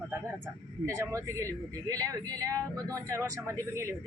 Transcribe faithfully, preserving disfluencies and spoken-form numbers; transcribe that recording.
होता घरचा, त्याच्यामुळे ते गेले होते. गेल्या गेल्या दोन चार वर्षामध्ये पण गेले होते.